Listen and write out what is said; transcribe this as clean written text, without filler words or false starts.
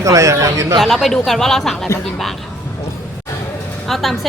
อะไรอ่ะอยากกินป่ะ เดี๋ยวเราไปดูกันว่าเราสั่งอะไรมากินบ้างค่ะ เอาตามเส้น